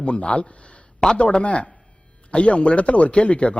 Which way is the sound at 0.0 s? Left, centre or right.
Left.